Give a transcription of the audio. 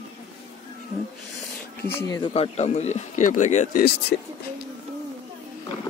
किसी ने तो काटा मुझे, क्या पता क्या चीज थी।